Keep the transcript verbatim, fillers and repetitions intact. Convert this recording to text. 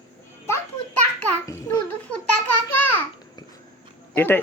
তা ফুটাকা দুধ ফুটাকা। এটা।